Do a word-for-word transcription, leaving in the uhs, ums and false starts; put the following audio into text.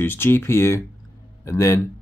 Choose G P U and then